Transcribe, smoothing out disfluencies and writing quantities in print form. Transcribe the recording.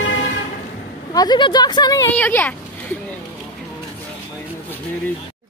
हजुरको जक्सन नै यही हो क्या? फेरि।